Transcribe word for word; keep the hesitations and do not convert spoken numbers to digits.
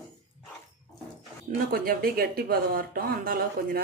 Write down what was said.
இன்னும் கொஞ்சம் அப்படியே கெட்டி பதம் வரட்டும். அந்த அளவுக்கு கொஞ்சம் நேரம்.